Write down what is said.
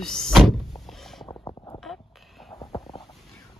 Hop.